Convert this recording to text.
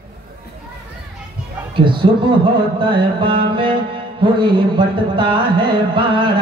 कि सुबह तैबा में हुई बटता है बाड़ा।